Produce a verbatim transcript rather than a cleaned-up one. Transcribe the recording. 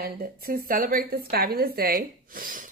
And to celebrate this fabulous day,